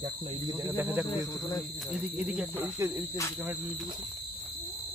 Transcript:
দেখো না, এদিকে দেখা যাক। এদিকে এদিকে এদিকে এদিকে ক্যামেরা নিয়ে এদিকে।